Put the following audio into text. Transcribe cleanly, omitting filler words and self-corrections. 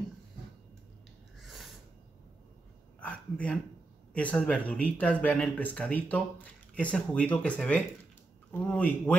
Vean esas verduritas, vean el pescadito, ese juguito que se ve. Uy, huele.